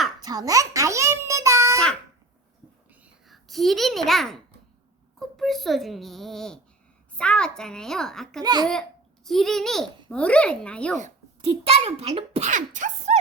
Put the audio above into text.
저는 아유입니다. 자, 기린이랑 코뿔소 중에 싸웠잖아요. 아까 그 기린이 뭐를 했나요? 뒷다리를 발로 팡 쳤어요.